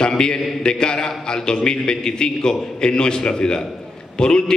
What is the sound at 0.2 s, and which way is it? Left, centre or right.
A man's voice, left.